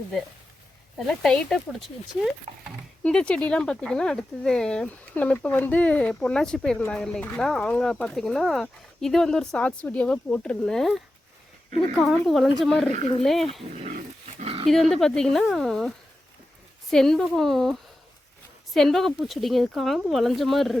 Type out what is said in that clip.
இது நல்லா டைட்டாக பிடிச்சிக்கிச்சு. இந்த செடியெலாம் பார்த்திங்கன்னா அடுத்தது நம்ம இப்போ வந்து பொள்ளாச்சி போயிருந்தாங்க இல்லைங்களா, அவங்க பார்த்திங்கன்னா இது வந்து ஒரு ஷார்ட்ஸ் வீடியோவாக போட்டிருந்தேன். இது காம்பு வளைஞ்ச மாதிரி இருக்குங்களே. இது வந்து பார்த்திங்கன்னா செண்பக பூச்செடிங்க. இது காம்பு வளைஞ்ச மாதிரி.